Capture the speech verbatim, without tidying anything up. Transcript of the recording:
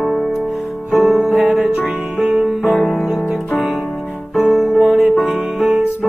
Who had a dream? Martin Luther King. Who wanted peace?